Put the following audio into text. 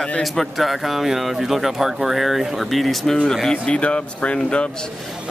Facebook.com, you know, if you look up Hardcore Harry or BD Smooth or B Dubs, Brandon Dubs.